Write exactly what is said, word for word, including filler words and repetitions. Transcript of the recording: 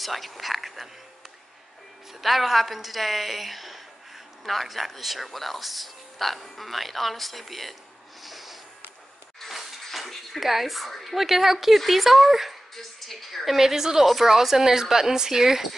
So I can pack them. So that'll happen today. Not exactly sure what else. That might honestly be it. Guys, look at how cute these are. I made these little overalls and there's buttons here.